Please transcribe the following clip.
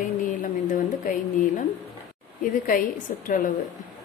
நீளம், இது வந்து கை நீளம், இது கை சுற்றளவு.